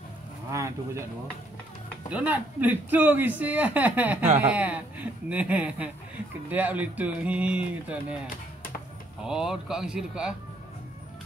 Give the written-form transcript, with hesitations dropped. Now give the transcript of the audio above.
Nah, itu pajak dua. Dia nak Belitung isi. Nih, kedek Belitung hi gitu nih. Oh, dekak ngisi dekak ah.